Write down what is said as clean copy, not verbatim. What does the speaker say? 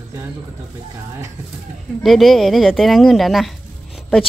Deb deb nej cov teb nab ngwj nrad na. Pais.